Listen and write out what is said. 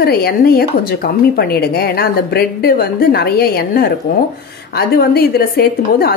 எண்ணெயை கொஞ்சம் கம்மி பண்ணிடுங்க. ஏன்னா அந்த ப்ரெட்டு வந்து நிறைய எண்ணெய் இருக்கும். அது வந்து இதில் சேர்த்தும் போது.